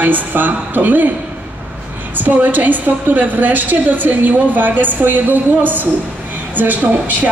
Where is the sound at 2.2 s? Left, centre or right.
Right.